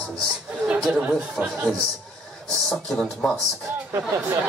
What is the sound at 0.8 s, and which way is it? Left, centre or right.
Speech, centre.